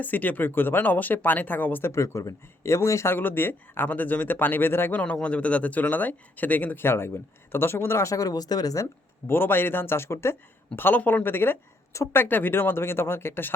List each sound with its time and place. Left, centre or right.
0.0 s speech: left
1.9 s speech: left
3.2 s speech: left
4.9 s speech: centre
6.8 s speech: left
9.2 s speech: left